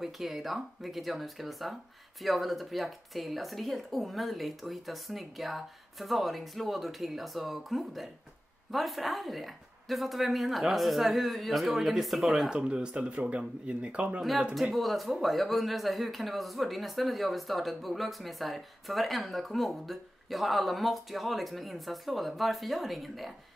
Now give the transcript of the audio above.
Ikea idag, vilket jag nu ska visa. För jag var lite på jakt till, alltså det är helt omöjligt att hitta snygga förvaringslådor till alltså kommoder. Varför är det det? Du fattar vad jag menar? Ja, alltså så här, hur jag ska organisera. Jag visste bara inte om du ställde frågan in i kameran eller till mig. Till båda två. Jag bara undrar så här, hur kan det vara så svårt? Det är nästan att jag vill starta ett bolag som är så här, för varenda kommod. Jag har alla mått, jag har liksom en insatslåda. Varför gör ingen det?